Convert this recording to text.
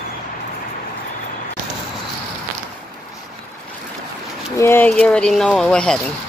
Yeah, you already know where we're heading.